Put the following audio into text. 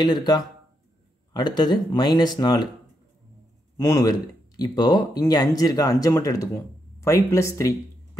7 இருக்கா? அடுத்தது -4 3 வருது. இப்போது இங்கே 5 இருக்கா? 5 மட்டும் எடுத்துக்குவோம். 5 + 3.